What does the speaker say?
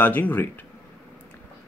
Charging rate.